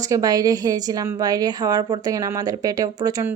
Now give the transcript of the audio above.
আজকে বাইরে খেয়েছিলাম, বাইরে খাওয়ার পর থেকে আমাদের পেটে প্রচণ্ড।